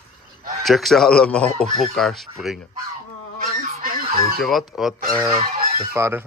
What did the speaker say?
Check ze allemaal op elkaar springen. Weet je wat de vader